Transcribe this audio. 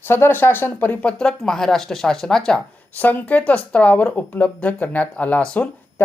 सदर शासन परिपत्रक महाराष्ट्र शासनाच्या संकेतस्थळावर उपलब्ध करण्यात आला असून.